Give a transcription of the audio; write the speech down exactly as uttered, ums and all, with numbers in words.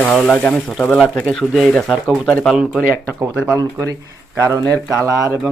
ভালো লাগে। আমি ছোটোবেলা থেকে শুধু এই রেসার কবুতরই পালন করি, একটা কবুতরই পালন করি, কারণ এর কালার এবং।